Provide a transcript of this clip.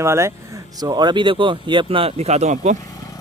वाला है। सो और अभी देखो ये अपना दिखाता हूँ आपको।